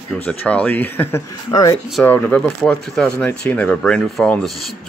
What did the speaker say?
It was a trolley. All right, so November 4th, 2019, I have a brand new phone. This is